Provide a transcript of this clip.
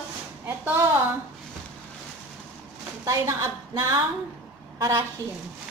Eto. Tayo ng karashin.